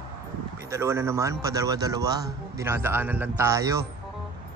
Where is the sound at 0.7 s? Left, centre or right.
Centre.